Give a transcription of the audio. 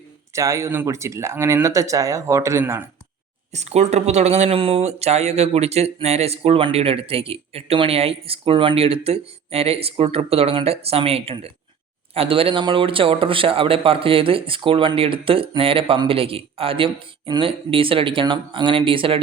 ചായയൊന്നും കുടിച്ചിട്ടില്ല. അങ്ങനെ ഇന്നത്തെ ചായ ഹോട്ടലിൽ നിന്നാണ്. സ്കൂൾ ട്രിപ്പ് തുടങ്ങുന്നതിന് മുമ്പ് ചായയൊക്കെ കുടിച്ച് നേരെ സ്കൂൾ വണ്ടിയുടെ അടുത്തേക്ക്. 8 മണിയായി. സ്കൂൾ വണ്ടി എടുത്ത് നേരെ സ്കൂൾ ട്രിപ്പ് തുടങ്ങേണ്ട സമയമായിട്ടുണ്ട്. അതുവരെ നമ്മൾ ഓടിച്ച ഓട്ടോറിക്ഷ അവിടെ പാർക്ക് ചെയ്ത് സ്കൂൾ വണ്ടി എടുത്ത് നേരെ പമ്പിലേക്ക്. ആദ്യം ഇന്ന് ഡീസൽ അടിക്കണം. അങ്ങനെ ഡീസൽ.